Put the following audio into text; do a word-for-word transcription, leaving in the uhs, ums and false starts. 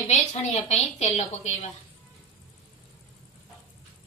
ଏବେ ଛାଣିବା ପାଇଁ ତେଲ ପକେଇବା।